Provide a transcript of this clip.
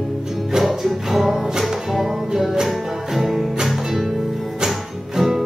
ก็จะพอจะพอเลยไป